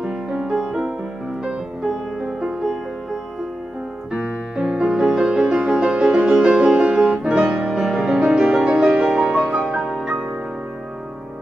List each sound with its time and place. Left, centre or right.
0.0 s music: centre
1.9 s music: centre
4.1 s music: centre